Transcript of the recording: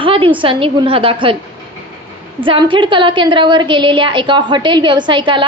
6 दिवसांनी गुन्हा दाखल. जामखेड कला केंद्रावर गेलेल्या एका हॉटेल व्यावसायिकाला.